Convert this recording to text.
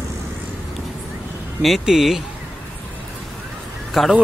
நேத்தி கடவுள்.